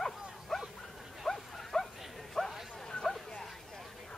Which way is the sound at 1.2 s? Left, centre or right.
Centre.